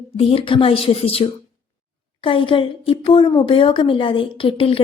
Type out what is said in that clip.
ദീർഘമായി ശ്വസിച്ചു. കൈകൾ ഇപ്പോഴും ഉപയോഗമില്ലാതെ കെട്ടിൽ.